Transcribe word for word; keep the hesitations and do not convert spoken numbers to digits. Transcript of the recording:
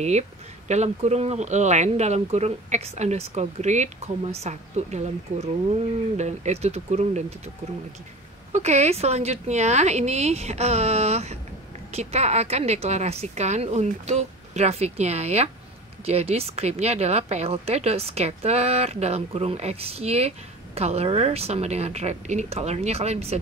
Dalam kurung len dalam kurung x underscore grid koma satu dalam kurung dan eh, tutup kurung dan tutup kurung lagi. Oke, selanjutnya ini eh, kita akan deklarasikan untuk grafiknya ya. Jadi scriptnya adalah P L T dot scatter dalam kurung X Y color sama dengan red. Ini colornya kalian bisa.